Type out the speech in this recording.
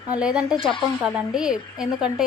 లేదంటే చెప్పం కదండి. ఎందుకంటే.